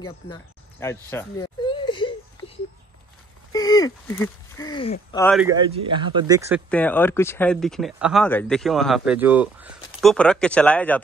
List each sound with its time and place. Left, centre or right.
0.0 s speech: centre
3.5 s speech: centre
5.2 s speech: centre
5.5 s speech: centre
6.7 s speech: centre